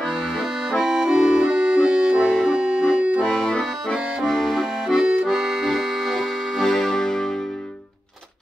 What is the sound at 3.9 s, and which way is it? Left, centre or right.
Accordion, centre.